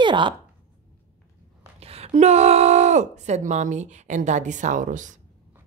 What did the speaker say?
Get up. No, said Mommy and Daddy Saurus.